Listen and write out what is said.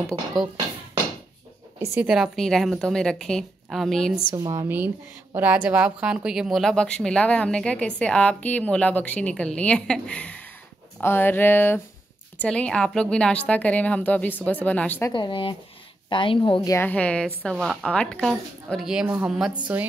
को इसी तरह अपनी रहमतों में रखें, आमीन सुम्मा आमीन। और आज अवाब ख़ान को ये मौला बख्श मिला हुआ है, हमने कहा कि इससे आपकी मौला बख्शी निकलनी है। और चलें आप लोग भी नाश्ता करें, हम तो अभी सुबह सुबह नाश्ता कर रहे हैं। टाइम हो गया है 8:15 का और ये मोहम्मद सोए।